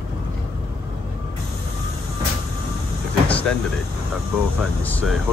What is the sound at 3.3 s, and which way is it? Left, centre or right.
Vehicle, centre.